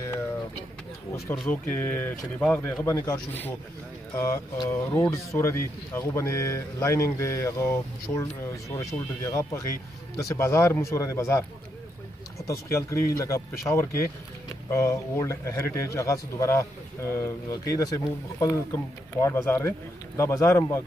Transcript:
استرزو کې چلی باغ دی، هغه باندې کار شروع کو. روډ سوره دي، هغه باندې لاینینګ دی، هغه سوره شولډر دی، هغه پخې. داسې بازار مو سوره دی، بازار تاسو خیال کړی لکه پېښور کې ورلډ هیریټیج هغه څه دوباره کوي. داسې مو خپل کوم کوهاټ بازار دی، دا بازار هم.